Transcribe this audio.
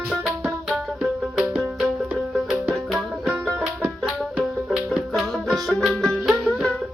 দুশ্মনের।